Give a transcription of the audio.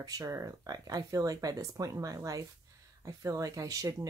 Scripture. I feel like by this point in my life, I feel like I should know.